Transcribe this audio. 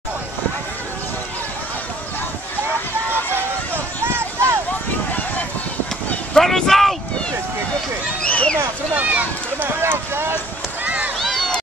Runners out! Good pitch, kid, good pitch. Put him out, guys. Put him out. Guys.